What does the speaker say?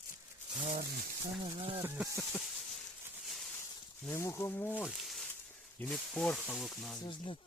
Гарний, саме гарний. Не мухомор. І не порхалок навіть. Це ж не.